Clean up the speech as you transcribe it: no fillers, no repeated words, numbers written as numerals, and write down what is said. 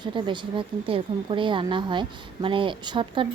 বেশিরভাগ কিন্তু এরকম করেই রান্না হয়, মানে শর্টকাট।